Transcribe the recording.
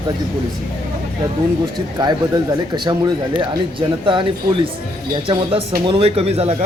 आताची पोलिसिंग, या दोन गोष्टीत काय बदल झाले, कशामुळे झाले आणि जनता आणि पोलीस याच्यामधला समन्वय कमी झाला का?